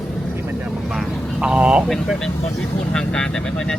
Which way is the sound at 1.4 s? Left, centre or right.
Centre.